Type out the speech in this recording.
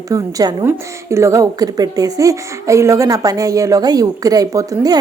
ఉంచాను. ఈలోగా ఉక్కిరి పెట్టేసి ఈలోగా నా పని అయ్యేలోగా ఈ ఉక్కిరి అయిపోతుంది.